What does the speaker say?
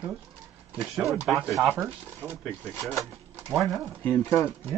Those? They should. Box toppers. I would think they could. Why not? Hand cut. Yeah.